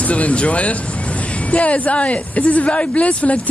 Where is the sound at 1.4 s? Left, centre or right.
Left.